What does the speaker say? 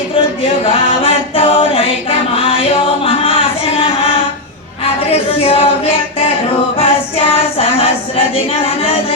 కృద్యుగావర్తో నైకమాయో మహాశనః అదృశ్యో వ్యక్తరూపస్య సహస్రదిన.